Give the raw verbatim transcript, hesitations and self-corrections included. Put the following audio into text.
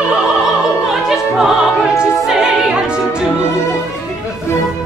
Know what is proper to say and to do.